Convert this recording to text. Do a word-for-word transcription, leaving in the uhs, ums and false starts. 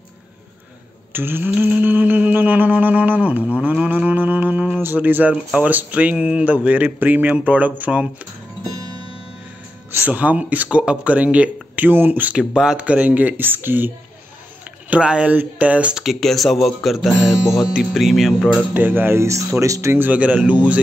So these are our string, the very premium product from. So हम इसको अब करेंगे ट्यून, उसके बाद करेंगे इसकी ट्रायल टेस्ट के कैसा वर्क करता है। बहुत ही प्रीमियम प्रोडक्ट है गाइस। थोड़े स्ट्रिंग्स वगैरह लूज है।